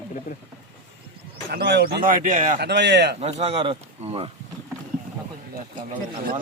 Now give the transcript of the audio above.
నరసరావు గారు.